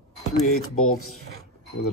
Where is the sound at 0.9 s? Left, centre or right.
Left.